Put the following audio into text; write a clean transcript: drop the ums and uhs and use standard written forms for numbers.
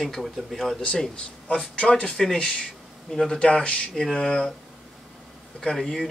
Tinker with them behind the scenes. I've tried to finish, you know, the dash in a kind of